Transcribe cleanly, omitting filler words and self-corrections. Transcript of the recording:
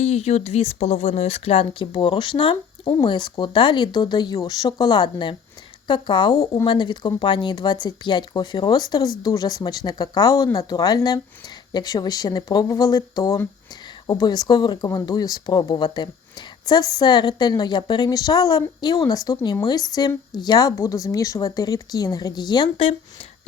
2,5 склянки борошна у миску. Далі додаю шоколадне какао. У мене від компанії 25 Coffee Roasters, дуже смачне какао, натуральне. Якщо ви ще не пробували, то обов'язково рекомендую спробувати. Це все ретельно я перемішала, і у наступній мисці я буду змішувати рідкі інгредієнти.